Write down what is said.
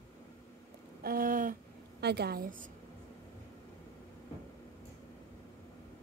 Hi guys.